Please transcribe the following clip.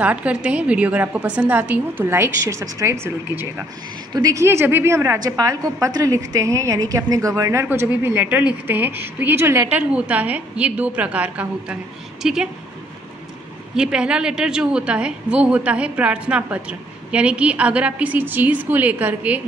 Start करते हैं। Video अगर आपको पसंद आती हो तो like, share, subscribe ज़रूर कीजिएगा। तो देखिए, जब भी हम राज्यपाल को पत्र लिखते हैं, यानी कि अपने गवर्नर को जब भी लेटर लिखते हैं, तो ये जो लेटर होता है ये दो प्रकार का होता है, ठीक है। ये पहला लेटर जो होता है वो होता है प्रार्थना पत्र, यानी कि अगर आप किसी चीज़ को लेकर के